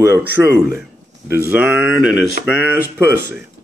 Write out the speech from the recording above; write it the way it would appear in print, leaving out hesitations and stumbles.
Who have truly discerned and experienced pussy.